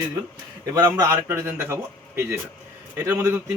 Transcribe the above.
দিবেন। এবার আমরা আরেকটা ডিজাইন দেখাবো, এই যে এটা, এটার মধ্যে কিন্তু।